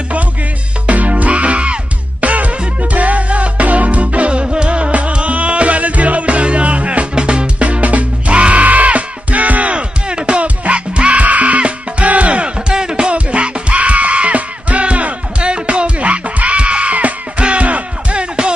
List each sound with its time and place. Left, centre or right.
0.8 s music: right
2.2 s music: right
7.2 s music: right
7.6 s music: right
8.3 s music: right
8.6 s music: right
10.4 s music: right
12.7 s music: right